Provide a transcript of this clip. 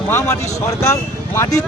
মা মাটির সরকার, মাটির।